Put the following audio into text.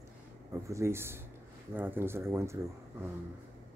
Of release, a lot of things that I went through.